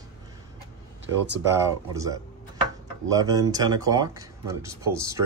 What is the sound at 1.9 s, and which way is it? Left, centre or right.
Speech, centre.